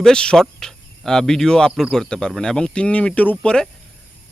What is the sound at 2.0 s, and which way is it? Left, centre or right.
Speech, centre.